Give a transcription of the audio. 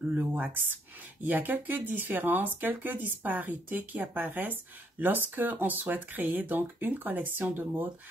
le wax. Il y a quelques différences, quelques disparités qui apparaissent lorsque on souhaite créer donc une collection de mode.